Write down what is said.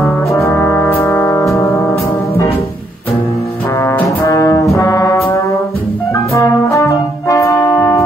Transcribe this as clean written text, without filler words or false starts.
(no speech)